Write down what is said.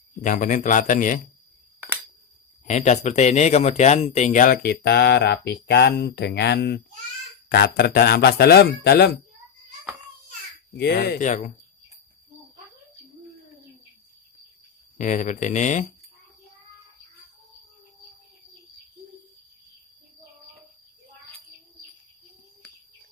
Yang penting telaten ya. Ini sudah seperti ini, kemudian tinggal kita rapihkan dengan cutter dan amplas dalam. Ngerti aku. Ya, seperti ini.